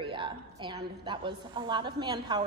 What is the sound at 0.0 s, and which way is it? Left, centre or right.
A woman's voice, centre.